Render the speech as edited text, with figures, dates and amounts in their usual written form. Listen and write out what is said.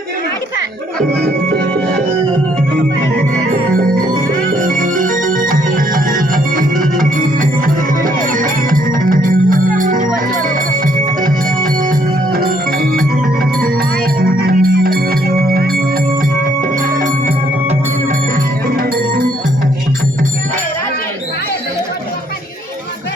அடிப்பேன்.